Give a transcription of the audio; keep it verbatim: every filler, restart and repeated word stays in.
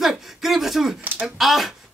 그림 아.